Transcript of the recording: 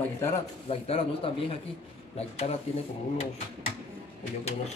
La guitarra no es tan vieja aquí. La guitarra tiene como unos, yo creo unos